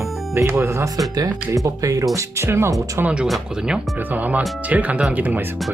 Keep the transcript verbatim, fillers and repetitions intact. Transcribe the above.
네이버에서 샀을 때 네이버페이로 십칠만 오천 원 주고 샀거든요. 그래서 아마 제일 간단한 기능만 있을 거예요.